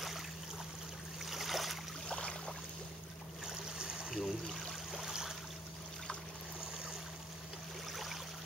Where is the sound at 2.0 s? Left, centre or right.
Left.